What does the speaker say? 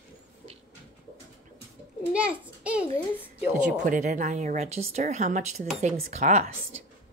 Yes, it is store. Did you put it in on your register? How much do the things cost?